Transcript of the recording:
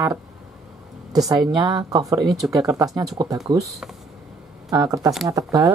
Art desainnya cover ini juga kertasnya cukup bagus. Kertasnya tebal.